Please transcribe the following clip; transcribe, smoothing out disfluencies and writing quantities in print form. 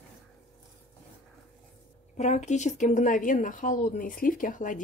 Практически мгновенно холодные сливки охладились.